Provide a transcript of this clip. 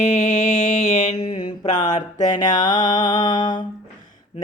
N പ്രാർത്ഥന.